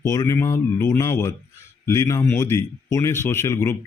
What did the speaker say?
Purnima Lunawat, Leena Modi, Pune social group.